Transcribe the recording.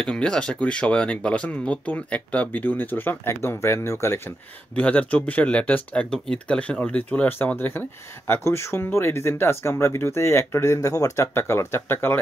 আশা করি সবাই অনেক ভালো আছেন। নতুন একটা ভিডিও নিয়ে চলে আসলাম, একদম brand new collection, 2024-এর latest একদম ঈদ কালেকশন অলরেডি চলে আসছে আমাদের এখানে। আর খুবই সুন্দর এই ডিজাইনটা। আজকে আমরা ভিডিওতে এই একটা ডিজাইন দেখো, বাট চারটা কালার।